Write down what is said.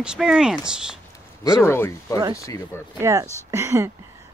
Experience. Literally by the seat of our pants. Yes.